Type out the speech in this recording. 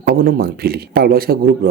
Obono mangpili. Palbaksa group rok.